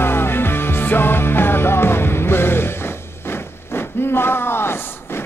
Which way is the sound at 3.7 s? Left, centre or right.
Left.